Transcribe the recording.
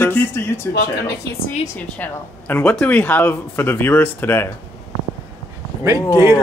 To Keista YouTube channel. Welcome to Keista YouTube channel. And what do we have for the viewers today? Make gator.